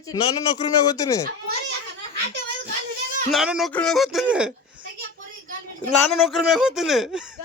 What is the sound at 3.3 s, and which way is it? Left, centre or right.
Speech, centre.